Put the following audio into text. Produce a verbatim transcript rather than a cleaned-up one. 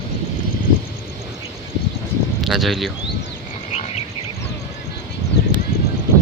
આ જોઈ લ્યો.